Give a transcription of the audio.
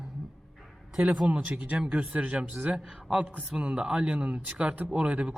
Telefonla çekeceğim, göstereceğim size. Alt kısmının da alyanını çıkartıp oraya da bir